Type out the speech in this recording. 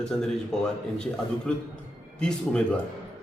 चंद्रजी पवार यांचे अधिकृत 30 उमेदवार.